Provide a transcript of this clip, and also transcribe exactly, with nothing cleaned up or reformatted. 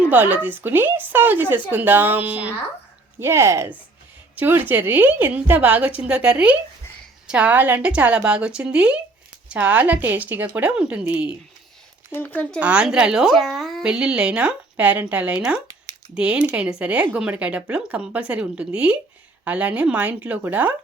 బౌల్లో తీసుకుని సర్వ్ చేసేసుకుందాం. ఎస్, చూడు చెర్రీ, ఎంత బాగా వచ్చిందో కర్రీ. చాలా అంటే చాలా బాగా వచ్చింది. చాలా టేస్టీగా కూడా ఉంటుంది. ఆంధ్రాలో పెళ్ళిళ్ళైనా పేరెంటాలైనా దేనికైనా సరే గుమ్మడికాయ డప్పలం కంపల్సరీ ఉంటుంది. అలానే మా ఇంట్లో కూడా.